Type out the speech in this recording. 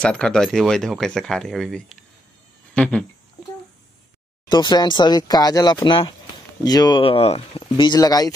साथ खरीदवाई थी, वही देखो कैसे खा रही है अभी भी। तो फ्रेंड्स अभी काजल अपना जो बीज लगाई।